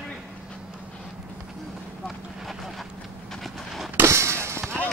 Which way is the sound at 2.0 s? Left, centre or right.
Centre.